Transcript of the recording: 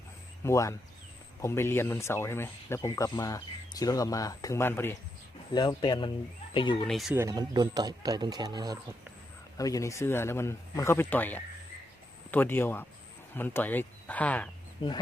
เมื่อวาน ผมไปเรียนวันเสาร์ใช่ไหมแล้วผมกลับมาขี่รถกลับมาถึงบ้านพอดี แล้วแตนมันไปอยู่ในเสื้อเนี่ยมันโดนต่อยต่อยตรงแขนนี่นะครับทุกคนแล้วไปอยู่ในเสื้อแล้วมันเข้าไปต่อยอ่ะ ตัวเดียวอ่ะ มันต่อยได้ห้า